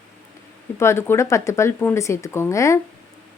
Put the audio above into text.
இப்போ அது கூட 10 பல் பூண்டு சேர்த்துக்கோங்க.